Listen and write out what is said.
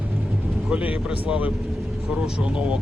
Колеги прислали хорошого нового.